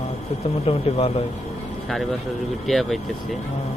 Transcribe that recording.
তো মোটামুটি ভালোই। 5,500 রুপি টিয়া পাইতেছে। হ্যাঁ।